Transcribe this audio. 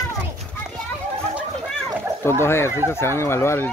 Estos dos ejercicios se van a evaluar el